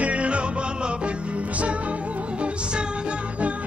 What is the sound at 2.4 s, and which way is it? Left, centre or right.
Music, right.